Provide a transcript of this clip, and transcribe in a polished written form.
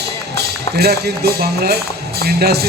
এরা কিন্তু বাংলার ইন্ডাস্ট্রি।